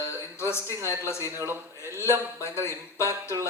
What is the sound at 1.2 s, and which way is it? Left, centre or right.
Speech, right.